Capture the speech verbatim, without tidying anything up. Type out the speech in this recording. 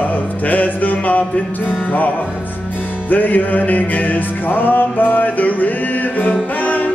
Tears them up into parts. The yearning is calm by the river bank.